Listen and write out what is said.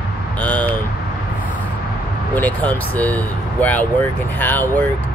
When it comes to where I work and how I work.